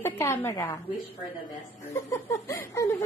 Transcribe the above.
The camera. Wish for the best for you. Ano ba?